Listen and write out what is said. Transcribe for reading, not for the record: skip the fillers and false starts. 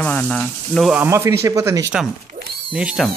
అన్న నువ్వు అమ్మ ఫినిష్ అయిపోతే నీ ఇష్టం, నీ ఇష్టం.